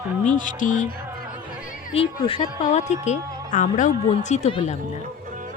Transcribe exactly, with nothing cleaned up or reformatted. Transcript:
মিষ্টি। এই প্রসাদ পাওয়া থেকে আমরাও বঞ্চিত হলাম না।